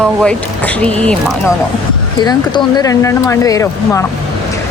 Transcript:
White cream, no, ഇതെനിക്ക് തോന്നുന്നു രണ്ടെണ്ണം വേണ്ടി വരുമോ? വേണം.